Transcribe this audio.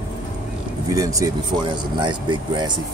If you didn't see it before, there's a nice big grassy